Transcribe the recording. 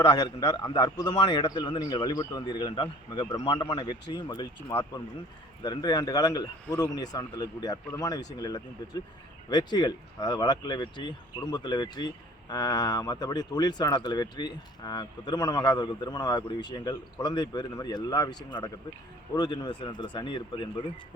இருக்கின்றார். அந்த அற்புதமான இடத்தில் வந்து நீங்கள் வழிபட்டு வந்தீர்கள் என்றால் மிக பிரம்மாண்டமான வெற்றியும் மகிழ்ச்சியும் ஆத்மமும் இந்த 2.5 ஆண்டு காலங்கள் பூர்வ புண்ணிய ஸ்தானத்தில் இருக்கக்கூடிய அற்புதமான விஷயங்கள் எல்லாத்தையும் பெற்று வெற்றிகள், அதாவது வழக்கில் வெற்றி, குடும்பத்தில் வெற்றி, மற்றபடி தொழில் ஸ்தானத்தில் வெற்றி, திருமணமாகாதவர்கள் திருமணமாகக்கூடிய விஷயங்கள், குழந்தை பேர், இந்த மாதிரி எல்லா விஷயங்களும் நடக்கிறது. பூர்வ ஜென்ம ஸ்தானத்தில் சனி இருப்பது என்பது.